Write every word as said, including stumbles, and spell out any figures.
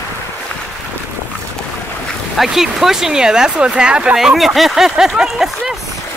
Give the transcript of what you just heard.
I keep pushing you. That's what's happening. Mom, what's this?